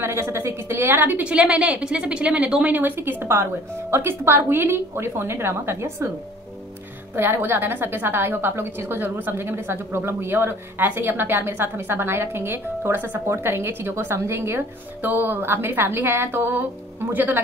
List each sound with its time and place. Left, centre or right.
0.0 s a woman's voice: right
1.2 s a woman's voice: centre; by 6.0 s right
7.2 s a woman's voice: right